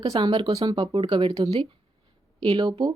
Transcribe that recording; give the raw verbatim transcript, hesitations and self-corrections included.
సాంబార్ కోసం పప్పు ఉడకబెడుతుంది. ఈలోపు.